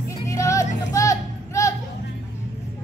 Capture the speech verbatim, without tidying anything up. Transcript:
Istirahat di tempat. Gerak.